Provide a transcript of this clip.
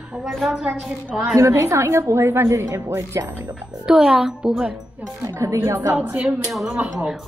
我们都穿千头。你们平常应该不会饭店里面不会加那个吧？对啊，不会。肯定要干嘛？今天没有那么好。